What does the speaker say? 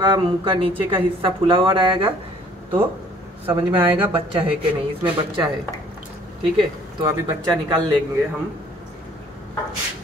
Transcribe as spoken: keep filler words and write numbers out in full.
मुंह का नीचे का हिस्सा फूला हुआ रहेगा तो समझ में आएगा बच्चा है कि नहीं। इसमें बच्चा है, ठीक है। तो अभी बच्चा निकाल लेंगे हम।